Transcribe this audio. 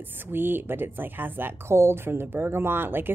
It's sweet, but it's like has that cold from the bergamot. Like,